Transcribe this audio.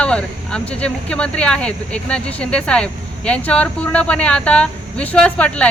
आमचे जे मुख्यमंत्री आहेत एकनाथजी शिंदे साहेब यांच्यावर पूर्णपणे आता विश्वास पटलाय.